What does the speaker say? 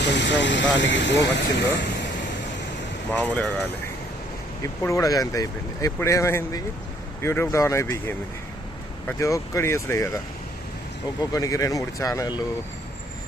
కొంచెం దానికి భూమి వచ్చిందో మామూలుగా కాలే. ఇప్పుడు కూడా అంతే అయిపోయింది. ఇప్పుడు ఏమైంది, యూట్యూబ్ డౌన్ అయిపోయింది. ప్రతి ఒక్కటి చేసుడే కదా, ఒక్కొక్కరికి 2-3 ఛానళ్ళు.